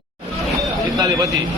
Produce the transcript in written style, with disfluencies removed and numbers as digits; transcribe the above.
45 25.